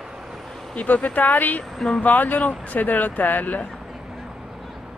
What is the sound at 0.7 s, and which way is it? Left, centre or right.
Speech, left.